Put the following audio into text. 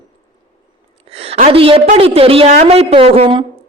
அது எப்படி தெரியாமல் போகும்?